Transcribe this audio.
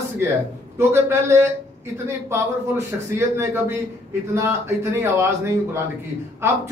गया है, क्योंकि पहले इतनी पावरफुल शख्सियत ने कभी इतनी आवाज नहीं बुलंद की। अब।